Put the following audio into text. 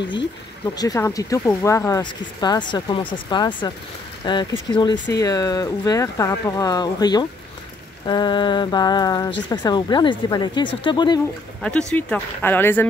Midi. Donc je vais faire un petit tour pour voir ce qui se passe, comment ça se passe, qu'est-ce qu'ils ont laissé ouvert par rapport au rayon. J'espère que ça va vous plaire, n'hésitez pas à liker et surtout abonnez-vous. À tout de suite. Alors les amis.